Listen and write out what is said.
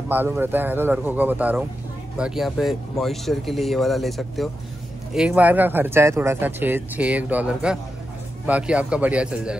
मालूम रहता है, मैं तो लड़कों का बता रहा हूँ। बाकी यहाँ पे मॉइस्चर के लिए ये वाला ले सकते हो। एक बार का खर्चा है थोड़ा सा, छः एक डॉलर का, बाकी आपका बढ़िया चल जाएगा।